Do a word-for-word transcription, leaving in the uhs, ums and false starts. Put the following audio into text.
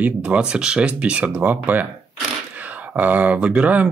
двадцать шесть пятьдесят два P. Выбираем.